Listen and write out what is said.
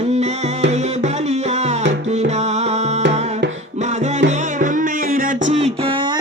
அன்னையை பலியாக்கினார். மகனே உன்னை ரட்சிக்க.